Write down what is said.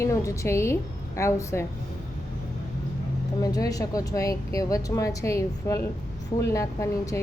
જ છે એ આવશે. તમે જોઈ શકો છો અહીં કે વચમાં છે એ ફૂલ નાખવાની છે.